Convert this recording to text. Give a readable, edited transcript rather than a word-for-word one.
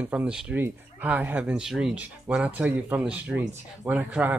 From the street, high heavens reach. When I tell you from the streets, when I cry.